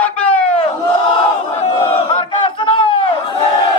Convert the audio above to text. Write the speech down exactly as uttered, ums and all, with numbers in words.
মার্কা আছে না?